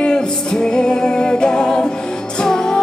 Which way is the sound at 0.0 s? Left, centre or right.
Centre.